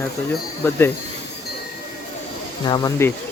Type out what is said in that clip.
તો જો બધે આ મંદિર.